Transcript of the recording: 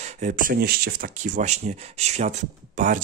Przenieść się w taki właśnie świat bardziej.